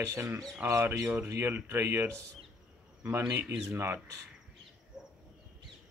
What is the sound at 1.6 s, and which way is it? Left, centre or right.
Speech, right.